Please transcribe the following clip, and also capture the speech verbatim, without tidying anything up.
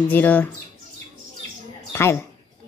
Zero five.